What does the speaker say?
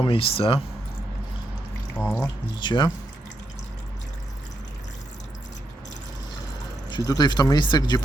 Miejsce. O, widzicie? Czyli tutaj w to miejsce, gdzie